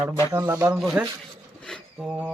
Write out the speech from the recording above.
આપણે બટન લાવવાનું તો છે તો.